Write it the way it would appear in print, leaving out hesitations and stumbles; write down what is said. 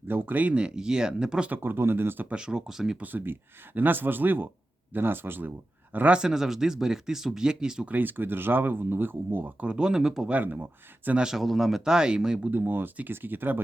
Для України є не просто кордони 91 року самі по собі. Для нас важливо раз і назавжди зберегти суб'єктність української держави в нових умовах. Кордони ми повернемо. Це наша головна мета, і ми будемо стільки, скільки треба.